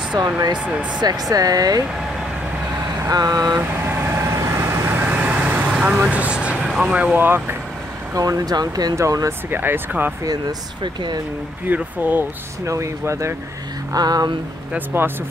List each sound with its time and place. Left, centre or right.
1.3 s speech: right
3.1 s speech: right
3.5 s vehicle: right
4.1 s vehicle: right
5.0 s vehicle: right
6.8 s speech: centre
7.2 s speech: right
8.1 s speech: right
9.5 s speech: right
11.6 s speech: right
12.6 s speech: right
13.9 s speech: right